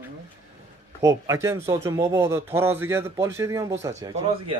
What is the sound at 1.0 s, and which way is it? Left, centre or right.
Speech, centre.